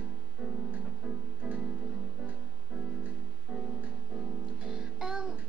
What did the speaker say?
L.